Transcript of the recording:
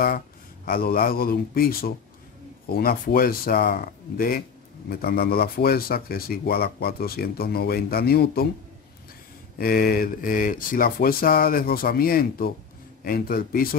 A lo largo de un piso con una fuerza de, me están dando la fuerza que es igual a 490 newton. Si la fuerza de rozamiento entre el piso